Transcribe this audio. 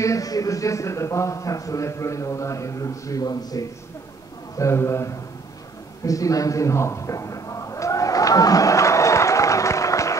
It was just that the bath taps were left running all night in room 316. So, Misty Mountain Hop.